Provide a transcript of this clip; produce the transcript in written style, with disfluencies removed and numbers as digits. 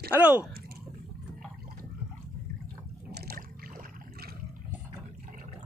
Ano?